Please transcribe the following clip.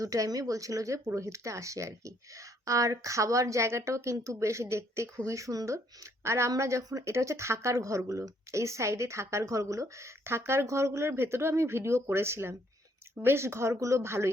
দু টাইমে বলছিল যে পুরোহিতটা আসে আর কি। আর খাবার জায়গাটাও কিন্তু বেশ দেখতে খুবই সুন্দর। আর আমরা যখন, এটা হচ্ছে থাকার ঘরগুলো, এই সাইডে থাকার ঘরগুলোর ভেতরেও আমি ভিডিও করেছিলাম। বেশ ঘরগুলো ভালোই।